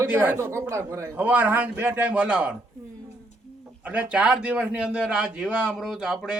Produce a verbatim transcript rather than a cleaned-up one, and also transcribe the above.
દિવસ તો કપડા ભરાય. સવાર સાંજ બે ટાઈમ હલાવવાનું. એટલે ચાર દિવસની અંદર આ જીવા અમૃત આપણે.